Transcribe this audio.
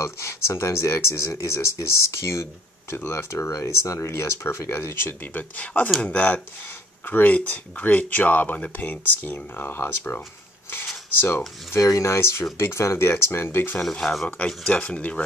Sometimes the X is skewed to the left or right. It's not really as perfect as it should be. But other than that, great, great job on the paint scheme, Hasbro. So, very nice. If you're a big fan of the X-Men, big fan of Havok, I definitely